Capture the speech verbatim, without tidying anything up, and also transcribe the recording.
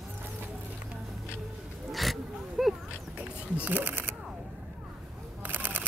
Kijk hier zo.